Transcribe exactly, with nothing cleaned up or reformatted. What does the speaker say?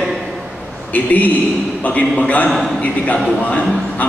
Iti pagimbagan iti kaduan.